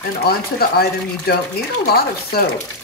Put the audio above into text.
And onto the item, you don't need a lot of soap.